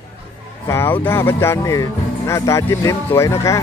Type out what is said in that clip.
สาวท่าพระจันทร์นี่หน้าตาจิ้มลิ้มสวยนะคะ